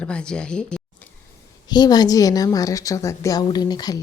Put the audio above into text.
भाजी आहे. ही भाजी आहे ना महाराष्ट्रात अगदी आवडीने खाल्ली.